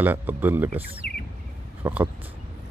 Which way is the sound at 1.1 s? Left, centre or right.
Left.